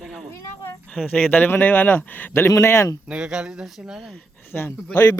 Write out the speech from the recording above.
Sige, dali mo na yung ano. Dali mo na yan. Nagagalit na si nanay. Saan? Hoy,